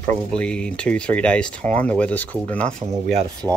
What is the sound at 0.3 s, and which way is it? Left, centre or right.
Speech, centre.